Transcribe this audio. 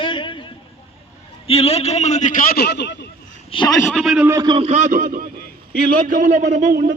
ఈ లోకం మనది కాదు, శాశ్వతమైన లోకం కాదు. ఈ లోకములో మనము.